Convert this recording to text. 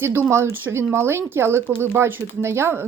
Всі думають, що він маленький, але коли бачать в